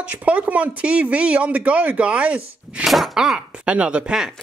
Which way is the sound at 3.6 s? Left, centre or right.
Right.